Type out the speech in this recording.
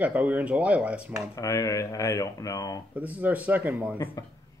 I thought we were in July last month. I don't know. But this is our second month.